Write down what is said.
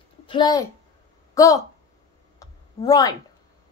Play. Go. Run.